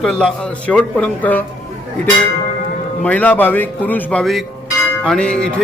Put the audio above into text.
शेवटपर्यंत इथे महिला भाविक, पुरुष भाविक आणि इथे.